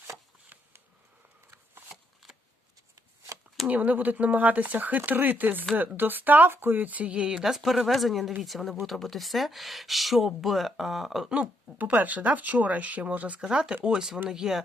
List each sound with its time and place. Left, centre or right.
1.5 s a sound: right
2.2 s shuffling cards: centre
3.7 s speech: right
7.4 s speech: centre
11.8 s speech: right
13.4 s speech: centre